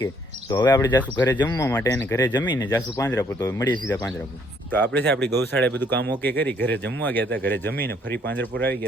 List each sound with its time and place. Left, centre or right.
0.0 s speech: centre
4.9 s speech: right
5.5 s speech: centre